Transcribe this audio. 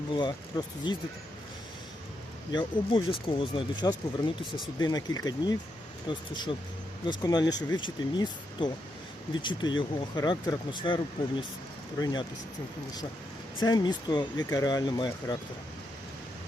Була просто з'їздити. Я обов'язково знайду час повернутися сюди на кілька днів, просто щоб доскональніше вивчити місто, відчути його характер, атмосферу, повністю пройнятися цим, тому що це місто, яке реально має характер.